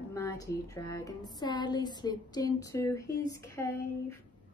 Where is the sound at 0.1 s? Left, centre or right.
Centre.